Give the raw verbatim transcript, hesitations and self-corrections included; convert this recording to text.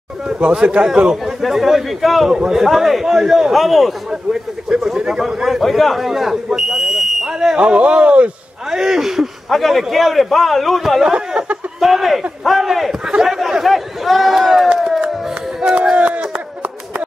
Cuidado se cae, pero... Descalificado. Vale, vamos. Oiga. ¡Vamos! Ahí. Hágale quiebre, va al uno, al otro. Tome, jale, véngase.